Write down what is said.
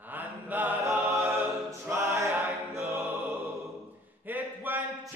And that old triangle, it went.